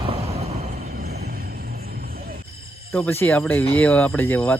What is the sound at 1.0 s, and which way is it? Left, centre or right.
Music, right.